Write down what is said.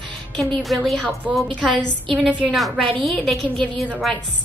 can be really helpful because even if you're not ready, they can give you the right